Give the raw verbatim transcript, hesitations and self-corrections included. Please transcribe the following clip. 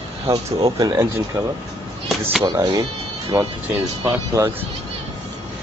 How to open engine cover, this one I mean, if you want to change the spark plugs.